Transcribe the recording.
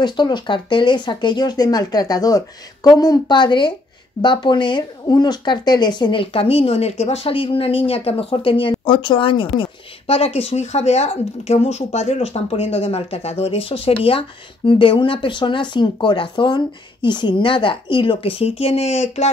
Puesto los carteles aquellos de maltratador. ¿Cómo un padre va a poner unos carteles en el camino en el que va a salir una niña que a lo mejor tenía 8 años para que su hija vea cómo su padre lo están poniendo de maltratador? Eso sería de una persona sin corazón y sin nada. Y lo que sí tiene claro.